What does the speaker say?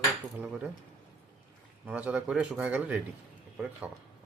একটু ভালো করে নড়াচড়া করে শুকায় গেলে রেডি, এরপরে খাওয়া।